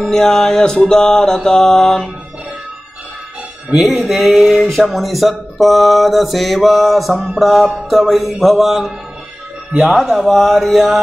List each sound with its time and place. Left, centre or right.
0.0 s mantra: centre
3.7 s mantra: centre
9.7 s speech: centre
9.9 s mantra: centre